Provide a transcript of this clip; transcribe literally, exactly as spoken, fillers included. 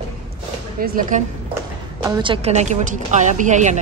Where's Lakhan? अब हमें check करना है कि वो ठीक आया भी है या नहीं।